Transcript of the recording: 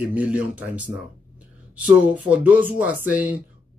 A million times now. So for those who are saying,